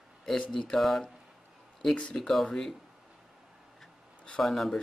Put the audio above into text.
SD card, X recovery, file number.